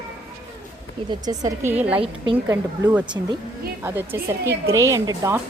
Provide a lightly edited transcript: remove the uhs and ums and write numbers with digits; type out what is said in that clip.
ఇది వచ్చేసరికి light pink and blue వచ్చింది. అది వచ్చేసరికి grey and dark.